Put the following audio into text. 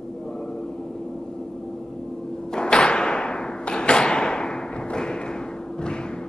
(no speech)